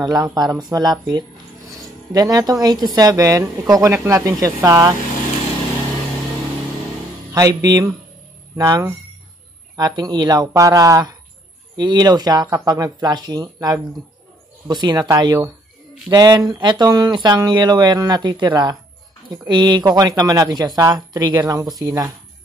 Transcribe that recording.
Na lang para mas malapit. Then, etong 87, i-connect natin siya sa high beam ng ating ilaw para iilaw siya kapag nag-flashing, nagbusina tayo. Then, etong isang yellow wire na natitira, i-connect naman natin siya sa trigger ng busina.